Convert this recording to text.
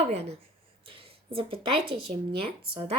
Zrobione. Zapytajcie się mnie, co dalej.